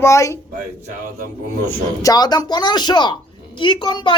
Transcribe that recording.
ভাই? ভাই, চাওয়া দাম 1500। চাওয়া দাম 1500। কি কোন ভাই?